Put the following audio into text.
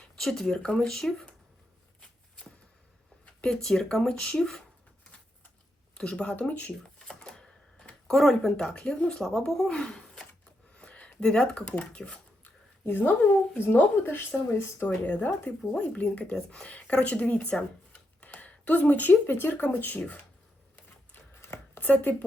Четвірка мечів. П'ятірка мечів. Дуже багато мечів. Король пентаклів, ну, слава Богу. Дев'ятка кубків. І знову, знову та ж сама історія, да? Типу, ой, блін, капець. Коротше, дивіться. Туз мечів, п'ятірка мечів. Це, типу,